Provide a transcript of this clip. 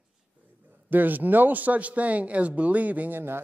There's no such thing as believing and not